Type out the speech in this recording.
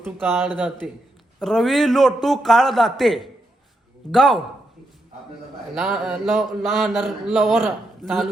तू काळ जाते. रवी लोटू काळदाते, गाव? लहान लोहारा.